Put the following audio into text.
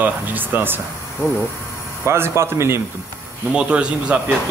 Ó, de distância. Ô, louco. Quase 4 milímetros. No motorzinho do Zapeto.